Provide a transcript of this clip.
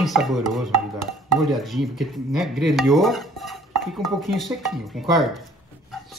Saboroso, Maridó. Molhadinho, porque, né, grelhou, fica um pouquinho sequinho, concorda?